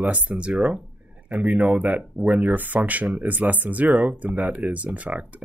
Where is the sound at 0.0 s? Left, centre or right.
Right.